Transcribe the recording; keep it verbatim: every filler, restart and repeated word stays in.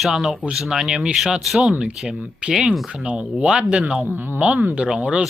Uznaniem i szacunkiem, piękną, ładną, mądrą,